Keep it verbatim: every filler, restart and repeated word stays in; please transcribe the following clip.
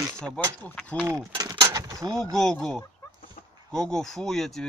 Собачку. Фу. Фу, Гого. Гого, фу, я тебе.